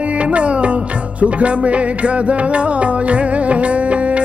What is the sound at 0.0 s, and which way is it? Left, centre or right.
Music, right.